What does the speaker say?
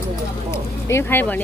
यो खायो भने।